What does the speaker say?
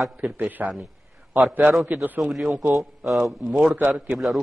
फिर पेशानी, और पैरों की 10 उंगलियों को मोड़कर किबला रुख।